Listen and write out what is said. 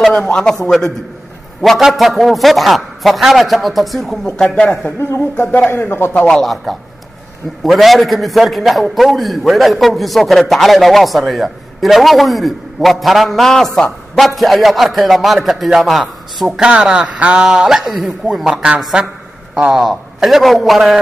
Labe mu'anasun waa dhadig. Waqad takuunu fatxa, fatxada jamcu tagsiirku muqadaratan, mid lagu qadara inay noqotaa waa la arkaa. Wadaalika mithaalkii naxwu qowlihi, waa ilaahay qowlkiisoo kale, tacaala ilaa waa sarreeya. Ilaa wuxuu yidhi: wa tara naasa, dadkii ayaad arkayda maalinka qiyaamaha, sukaaraa, xaale ay yihiin kuwii marqaansan, ayagoo waree.